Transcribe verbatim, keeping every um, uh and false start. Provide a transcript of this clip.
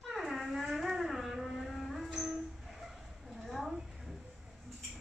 Hello.